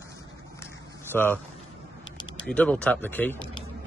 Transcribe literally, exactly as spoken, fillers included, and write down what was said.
So if you double tap the key,